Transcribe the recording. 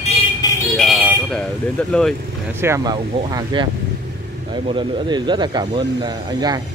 Thì có thể đến tận nơi xem và ủng hộ hàng cho em. Đấy, một lần nữa thì rất là cảm ơn anh Giai.